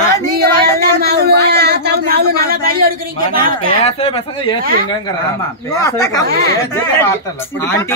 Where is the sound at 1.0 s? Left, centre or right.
Right.